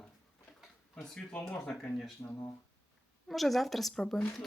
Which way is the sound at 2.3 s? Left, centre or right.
Left.